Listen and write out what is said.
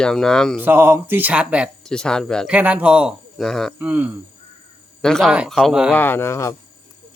อาบน้ำ สองที่ชาร์จแบต ที่ชาร์จแบต แค่นั้นพอ นะฮะ อืม นะเขา ได้ เขาบอกว่านะครับ